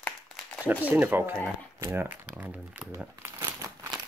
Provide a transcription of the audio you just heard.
She's never seen a volcano. Yeah, I'll then do it.